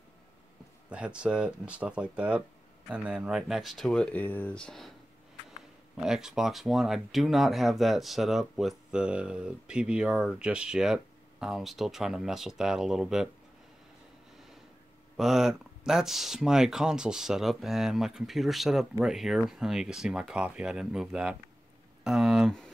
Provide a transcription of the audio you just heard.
The headset and stuff like that. And then right next to it is my Xbox One. I do not have that set up with the PVR just yet. I'm still trying to mess with that a little bit. But that's my console setup and my computer setup right here. You can see my coffee. I didn't move that.